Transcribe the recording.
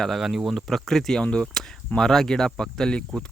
ಆದಾಗ ನೀವು ಒಂದು ಪ್ರಕೃತಿಯ ಒಂದು ಮರ ಗಿಡ ಪಕ್ಕದಲ್ಲಿ.